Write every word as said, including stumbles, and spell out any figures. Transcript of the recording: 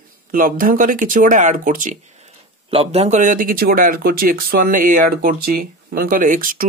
ଲବ୍ଧାଙ୍କରେ କିଛି ଗୋଟେ ଆଡ୍ କରୁଛି। ଲବ୍ଧାଙ୍କରେ ଯଦି କିଛି ଗୋଟେ ଆଡ୍ କରୁଛି, ଏକ୍ସ ୱାନ୍ ଏ ଆଡ୍ କରୁଛି, ମନେକର ଏକ୍ସ ଟୁ।